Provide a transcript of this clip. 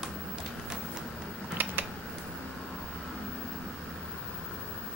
(no speech)